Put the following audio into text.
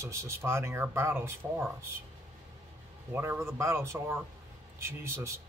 Jesus is fighting our battles for us. Whatever the battles are, Jesus